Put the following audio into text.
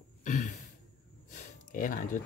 Oke, lanjut.